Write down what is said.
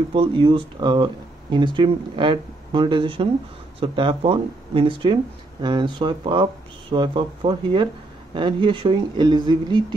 People used InStream ad monetization. So tap on InStream and swipe up for here, and here showing eligibility.